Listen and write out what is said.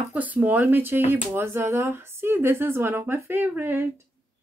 आपको स्मॉल में चाहिए बहुत ज़्यादा। See, this is one of my favourite.